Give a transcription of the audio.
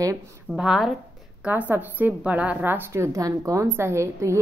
है भारत का सबसे बड़ा राष्ट्रीय उद्यान कौन सा है? तो ये